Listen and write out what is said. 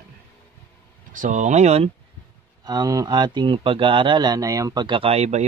So ngayon, ang ating pag-aaralan ay ang pagkakaiba.